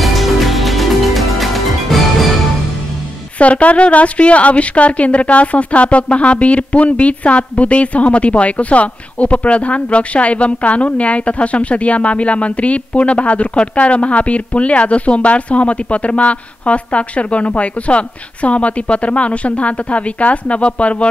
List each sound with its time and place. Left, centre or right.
0.0 s music: centre
3.3 s a woman's voice: left